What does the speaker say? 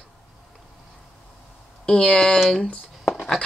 And I